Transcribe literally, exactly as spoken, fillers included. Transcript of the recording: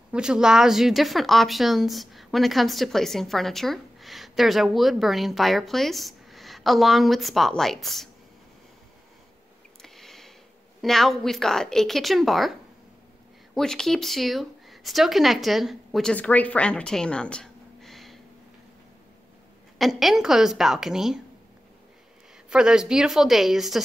which allows you different options when it comes to placing furniture. There's a wood-burning fireplace along with spotlights. Now we've got a kitchen bar, which keeps you still connected, which is great for entertainment. An enclosed balcony for those beautiful days to